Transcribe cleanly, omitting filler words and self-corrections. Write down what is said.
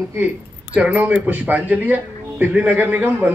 उनकी चरणों में पुष्पांजलि है। दिल्ली नगर निगम।